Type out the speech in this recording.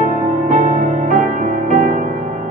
(no speech)